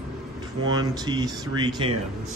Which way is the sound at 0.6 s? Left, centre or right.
Centre.